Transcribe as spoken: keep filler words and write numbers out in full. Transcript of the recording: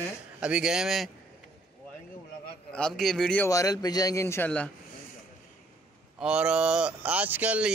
अभी गए हैं, आपकी वीडियो वायरल पे जाएंगे इंशाल्लाह। और आजकल।